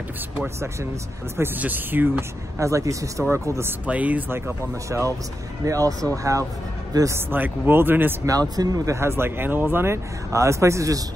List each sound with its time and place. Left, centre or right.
1.6 s speech: right
2.6 s speech: right
3.3 s speech: right
3.8 s speech: right
4.8 s speech: right
5.7 s a man's voice: right
7.2 s speech: right
8.3 s speech: right
8.9 s speech: right
10.3 s speech: right